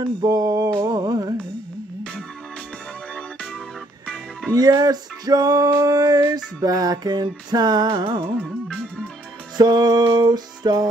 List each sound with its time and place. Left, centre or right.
0.3 s music: right
4.6 s male singing: right
8.4 s music: centre
9.6 s male singing: right